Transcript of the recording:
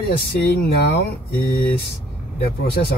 What you're seeing now is the process of